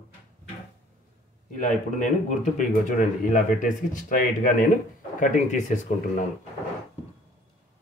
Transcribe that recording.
ఇలా ఇప్పుడు నేను గుర్తు పీగో చూడండి, ఇలా పెట్టేసి స్ట్రైట్గా నేను కటింగ్ తీసేసుకుంటున్నాను.